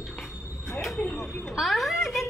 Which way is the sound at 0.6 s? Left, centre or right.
Centre.